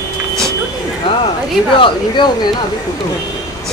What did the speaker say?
हाँ, वीडियो हो गया ना अभी फोटो।